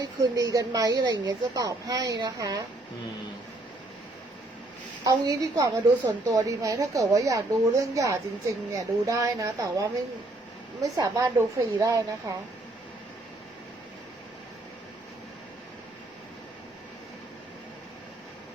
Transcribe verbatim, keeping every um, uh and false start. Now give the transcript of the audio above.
คืนดีกันไหมอะไรอย่างเงี้ยจะตอบให้นะคะ อืม เอางี้ดีกว่ามาดูส่วนตัวดีไหมถ้าเกิดว่าอยากดูเรื่องหย่าจริง ๆ เนี่ยดูได้นะ แต่ว่าไม่ ไม่สามารถดูฟรีได้นะคะ